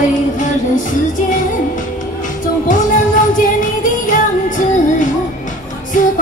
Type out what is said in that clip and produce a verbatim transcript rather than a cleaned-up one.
为何人世间总不能溶解你的样子？是。